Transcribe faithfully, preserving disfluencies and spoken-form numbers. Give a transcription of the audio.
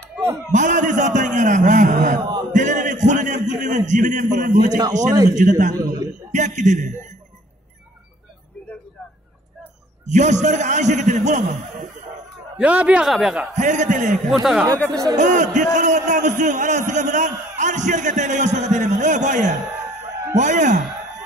Malades, otangga rahmat. Dilini men qo'lini ham ko'rmayman, jebini ham ko'rmayman, buvacha ishonaman, juda taqdir. Bu yoqqa dili. Yoshlarga anchaga tiling, bo'laman. Yo, bu yoqqa, bu yoqqa. Qayerga tiling ekan? O'rtaga. O, dehqon o'rtamizni orasiga bilan ana shu yerga tayla, yoshlarga tilayman. Ey, boya. Boya.